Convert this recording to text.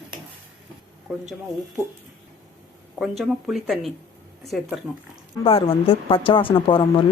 கொஞ்சமாக உப்பு, கொஞ்சமாக புளி தண்ணி சேர்த்துடணும். சாம்பார் வந்து பச்சை வாசனை போகிற.